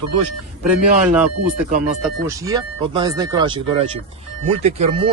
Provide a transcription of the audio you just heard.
Дощ. Преміальна акустика в нас також є. Одна із найкращих, до речі. Мультикермо.